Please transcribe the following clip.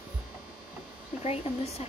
Like right on this side.